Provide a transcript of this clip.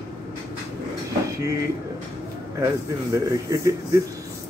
She has been this.